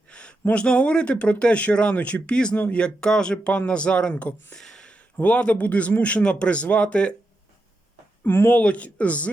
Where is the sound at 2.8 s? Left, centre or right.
Centre.